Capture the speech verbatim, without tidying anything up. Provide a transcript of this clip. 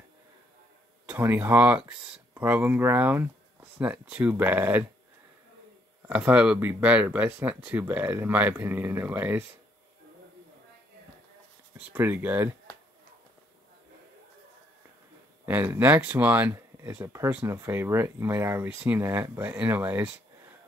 Tony Hawk's Proving Ground. It's not too bad. I thought it would be better, but it's not too bad, in my opinion anyways. It's pretty good. And the next one is a personal favorite. You might have already seen that, but anyways.